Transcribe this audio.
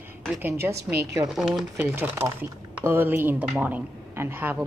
You can just make your own filter coffee early in the morning and have a